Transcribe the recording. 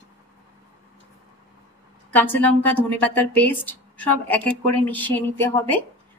কাঁচা লঙ্কা, ধনেপাতার পেস্ট সব এক এক করে মিশিয়ে নিতে হবে।